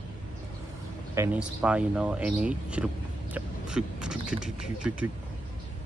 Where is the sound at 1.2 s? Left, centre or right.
Centre.